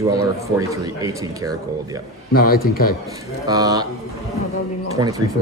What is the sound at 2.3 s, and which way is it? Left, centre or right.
Speech, left.